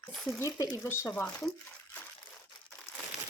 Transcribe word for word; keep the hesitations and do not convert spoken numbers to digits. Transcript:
Сидіти і вишивати.